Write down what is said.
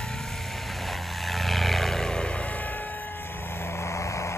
(no speech)